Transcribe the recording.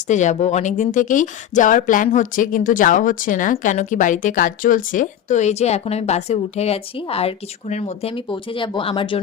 যাব। অনেকদিন থেকেই যাওয়ার প্ল্যান হচ্ছে, কিন্তু যাওয়া হচ্ছে না, কেন কি বাড়িতে কাজ চলছে। তো এই যে এখন আমি বাসে উঠে গেছি, আর কিছুক্ষণের মধ্যে আমি পৌঁছে যাব। আমার জন্য।